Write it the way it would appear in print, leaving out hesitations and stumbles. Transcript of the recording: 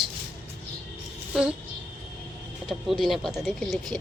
একটা পুদিনা পাতা দেখে লিখে।